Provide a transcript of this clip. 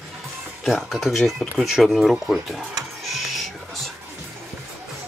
Так, а как же я их подключу одной рукой-то? Сейчас.